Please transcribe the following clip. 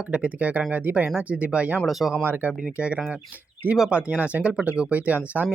கிட்ட போய்த்து கேட்குறாங்க, தீபா என்னாச்சு தீபா, ஏன் இவ்வளோ சோகமாக இருக்குது அப்படின்னு கேட்குறாங்க. தீபா பார்த்தீங்கன்னா செங்கல்பட்டுக்கு போயிட்டு அந்த சாமி.